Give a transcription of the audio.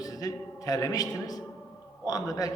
Sizi terlemiştiniz. O anda belki.